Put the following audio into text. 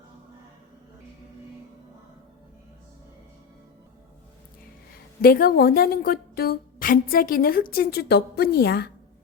내가 원하는 것도 반짝이는 흑진주 너뿐이야.